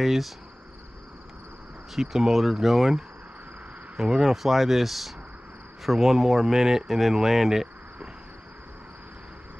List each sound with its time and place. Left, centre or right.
0.0 s speech: centre
2.0 s speech: centre
3.9 s speech: centre
4.2 s speech: centre